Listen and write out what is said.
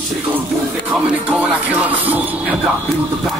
Shit gon' do. They coming and going, I can't let them smoke. Have got been with the back.